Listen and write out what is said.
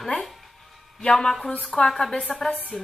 Né? E é uma cruz com a cabeça pra cima.